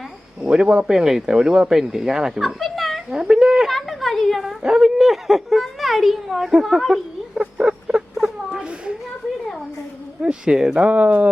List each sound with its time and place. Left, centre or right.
0.4 s speech: centre
2.4 s speech: centre
3.7 s a child's voice: centre
4.6 s speech: centre
4.9 s a child's voice: centre
6.5 s a sound: centre
10.2 s speech: centre
10.8 s speech: right